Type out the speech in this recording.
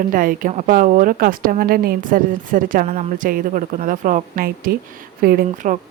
ആയിരിക്കും. അപ്പോൾ ഓരോ കസ്റ്റമറിന്റെ നീഡ്സ് അനുസരിച്ചാണ് നമ്മൾ ചെയ്ത് കൊടുക്കുന്നത്. Frock nightie, feeding frock.